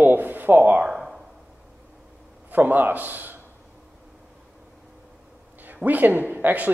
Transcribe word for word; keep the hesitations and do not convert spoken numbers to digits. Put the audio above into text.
Far from us. We can actually